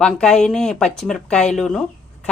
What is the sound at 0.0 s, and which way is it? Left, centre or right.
Speech, centre.